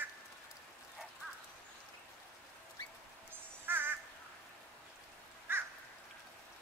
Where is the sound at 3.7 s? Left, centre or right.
Right.